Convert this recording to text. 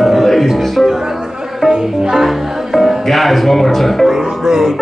Ladies. Guys, one more time.